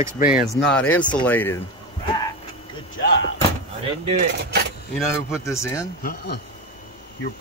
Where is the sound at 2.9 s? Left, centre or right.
Left.